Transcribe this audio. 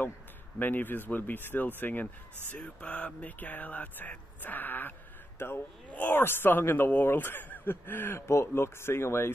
Many of you will be still singing Super Mikel Arteta, the worst song in the world. But look, sing away.